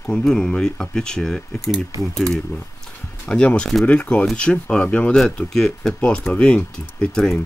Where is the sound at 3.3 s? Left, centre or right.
Centre.